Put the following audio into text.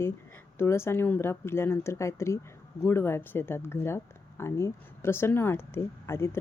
तुळस आणि उंबरा पूजल्यानंतर काहीतरी गुड वाईब्स येतात घरात आणि प्रसन्न वाटते. आधी तर.